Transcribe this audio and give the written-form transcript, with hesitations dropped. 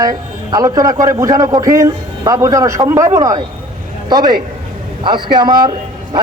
আলোচনা করে বোঝানো কঠিন বা বোঝানো সম্ভব নয়। তবে আজকে আমার।